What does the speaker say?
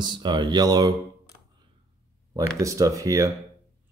Yellow, like this stuff here.